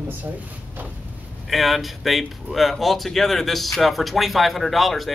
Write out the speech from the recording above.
And they altogether, this for $2,500, they